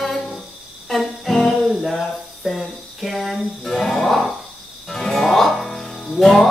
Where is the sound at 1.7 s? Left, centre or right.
Centre.